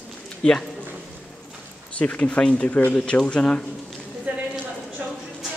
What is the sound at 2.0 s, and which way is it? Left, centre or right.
Speech, left.